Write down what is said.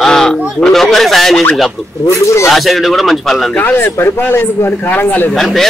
ప్రతి ఒక్కరికి సాయం చేసింది అప్పుడు. రోడ్లు కూడా రాజశేఖర రెడ్డి కూడా మంచి పాలన అందించింది. కాదు, పరిపాలన ఎందుకు అని కాలం కాలేదు. కానీ.